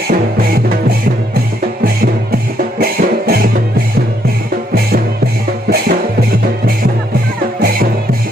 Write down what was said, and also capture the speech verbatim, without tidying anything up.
(no speech)